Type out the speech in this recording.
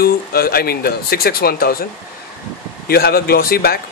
I mean the 6X1000. You have a glossy back.